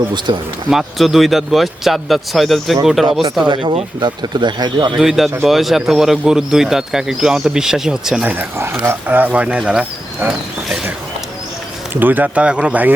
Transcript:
বুঝতে পারবে না। মাত্র দুই দাঁত বয়স, চার দাঁত ছয় দাঁতের গরুটার অবস্থা হবে কি? দাঁতটা একটু দেখাই দিও। দুই দাঁত বয়স, এত বড় গরুর দুই দাঁত কাকা, একটু আমার তো বিশ্বাসই হচ্ছে না। এই দেখো, ভয় নাই, দাঁড়া, দাঁড়া, এই দেখো দুই দাঁতটাও এখনো ভেঙে।